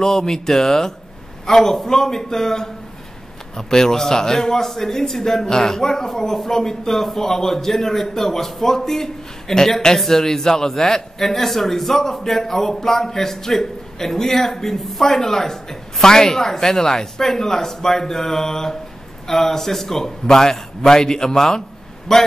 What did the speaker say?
Flow meter. Our flow meter. Apa yang rosak eh? There was an incident where one of our flow meter for our generator was faulty, and that as a result of that, and as a result of that, our plant has tripped, and we have been finalized, penalized. Penalized by the SESCO. By the amount. By